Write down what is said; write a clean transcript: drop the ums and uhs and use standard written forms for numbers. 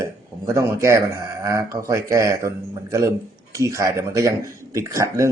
ผมก็ต้องมาแก้ปัญหาค่อยๆแก้จนมันก็เริ่มคลี่คลายแต่มันก็ยังติดขัดเรื่อง